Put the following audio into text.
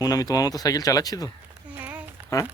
আমি তোমার মতো সাইকেল চালাচ্ছি তো? হ্যাঁ। হ্যাঁ।